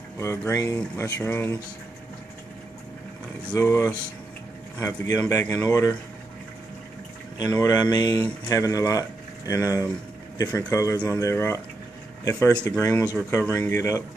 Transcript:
Well, green mushrooms, zoas. I have to get them back in order. In order, I mean having a lot and different colors on their rock. At first, the green ones were covering it up.